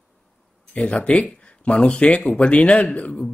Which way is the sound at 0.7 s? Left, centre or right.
Left.